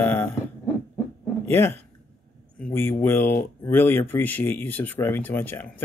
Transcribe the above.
Yeah, we will really appreciate you subscribing to my channel.